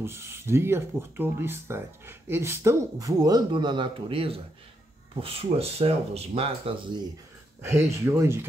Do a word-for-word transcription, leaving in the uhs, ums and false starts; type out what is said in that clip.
Os dias, por todo instante. Eles estão voando na natureza, por suas selvas, matas e regiões de